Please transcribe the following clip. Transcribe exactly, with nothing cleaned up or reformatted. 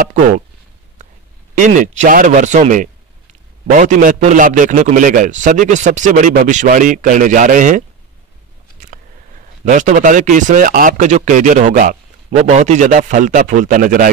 आपको इन चार वर्षों में बहुत ही महत्वपूर्ण लाभ देखने को मिलेगा। सदी की सबसे बड़ी भविष्यवाणी करने जा रहे हैं। दोस्तों बता दें कि इसमें आपका जो करियर होगा वो बहुत ही ज्यादा फलता फूलता नजर आएगा।